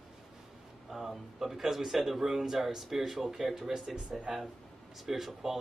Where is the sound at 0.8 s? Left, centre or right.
Centre.